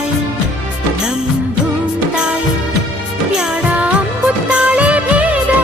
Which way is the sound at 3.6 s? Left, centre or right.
Right.